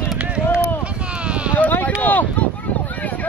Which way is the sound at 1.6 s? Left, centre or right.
Left.